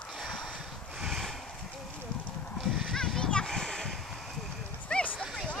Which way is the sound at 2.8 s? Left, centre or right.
Centre.